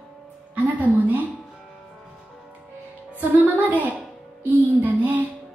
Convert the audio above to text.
あなたもね、そのままでいいんだね。